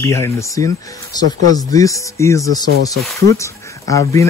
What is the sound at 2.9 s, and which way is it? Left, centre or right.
Speech, centre.